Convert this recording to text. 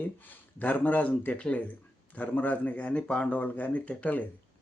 ధర్మరాజుని తిట్టలేదు. ధర్మరాజుని కానీ పాండవులు కానీ తిట్టలేదు.